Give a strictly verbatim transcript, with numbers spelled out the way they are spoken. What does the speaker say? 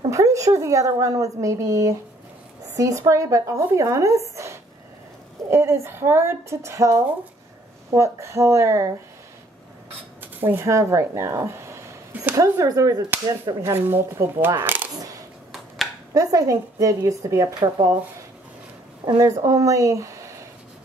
I'm pretty sure the other one was maybe Sea Spray, but I'll be honest, it is hard to tell what color we have right now. I suppose there's always a chance that we had multiple blacks. This, I think, did used to be a purple, and there's only